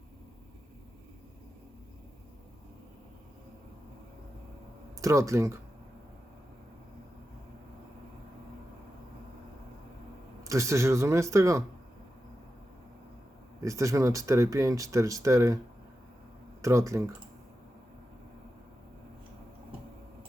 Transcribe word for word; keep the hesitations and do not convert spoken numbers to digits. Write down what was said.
Throttling. Ktoś coś rozumie z tego? Jesteśmy na cztery pięć, cztery cztery. Throttling.